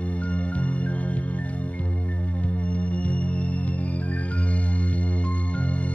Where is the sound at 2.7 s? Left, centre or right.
Left.